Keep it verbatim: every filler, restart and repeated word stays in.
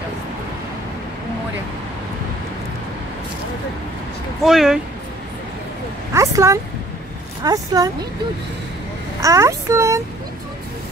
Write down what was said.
У моря. Ой-ой. Аслан. Аслан. Аслан.